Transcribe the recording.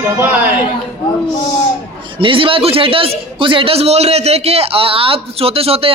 नेजी भाई, कुछ हेटर्स बोल रहे थे कि आप सोते सोते।